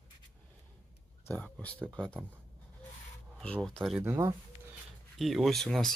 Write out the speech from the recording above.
Так, ось така там жовта рідина. І ось у нас.